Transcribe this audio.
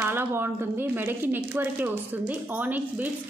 చాలా బాగుంటుంది. మెడకి నెక్ వరకే వస్తుంది. Onyx beads.